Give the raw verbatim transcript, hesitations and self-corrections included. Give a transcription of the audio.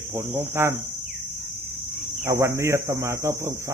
ผลของท่าน แต่วันนี้อาตมาก็เพิ่งฟัง